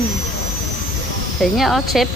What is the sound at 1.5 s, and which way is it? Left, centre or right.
Speech, centre.